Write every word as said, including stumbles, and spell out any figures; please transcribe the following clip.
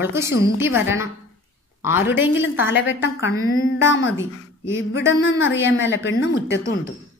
അവൾക്ക് ശുണ്ഠി വരണം. ആരുടെയെങ്കിലും തലവെട്ടം കണ്ടാ മതി, എവിടെ നിന്നറിയാൻ മേല പെണ്ണ് മുറ്റത്തുണ്ട്.